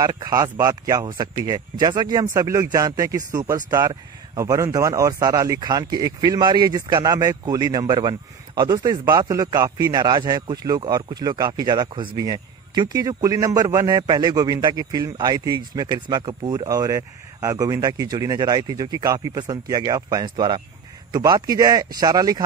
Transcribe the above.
खास बात क्या हो सकती है। जैसा कि हम सभी लोग जानते हैं कि सुपरस्टार वरुण धवन और सारा अली खान की एक फिल्म आ रही है जिसका नाम है कूली नंबर 1। और दोस्तों इस बात से लोग काफ़ी नाराज हैं, कुछ लोग, और कुछ लोग काफ़ी ज़्यादा खुश भी हैं, क्योंकि जो कुली नंबर 1 है, पहले गोविंदा की फिल्म आई थी जिसमें करिश्मा कपूर और गोविंदा की जोड़ी नजर आई थी, जो कि काफ़ी पसंद किया गया फैंस द्वारा। तो बात की जाए सारा अली खान।